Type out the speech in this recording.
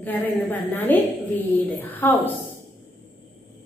ഘർ എന്ന് പറഞ്ഞാൽ വീട്, ഹൗസ്.